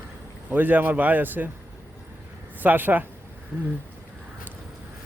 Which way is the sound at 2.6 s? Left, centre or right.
Right.